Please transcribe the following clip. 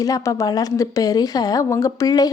அப்போ வளர்ந்து பெருக உங்கள் பிள்ளைகள்.